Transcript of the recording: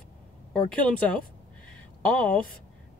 or kill himself off.